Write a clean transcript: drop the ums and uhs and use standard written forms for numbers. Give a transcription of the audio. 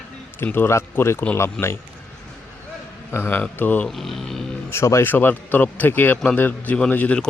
কিন্তু রাগ করে কোনো লাভ নাই। হ্যাঁ, তো সবাই সবার তরফ থেকে আপনাদের জীবনে যদি।